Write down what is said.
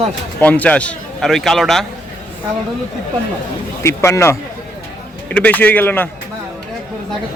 50। আর ওই কালোটা? 53। একটু বেশি হয়ে গেল না?